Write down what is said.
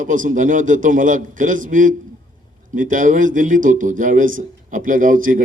पासून धन्यवाद देतो. मला खरंच मी त्यावेळेस दिल्लीत होतो ज्यावेळेस आपल्या गावची.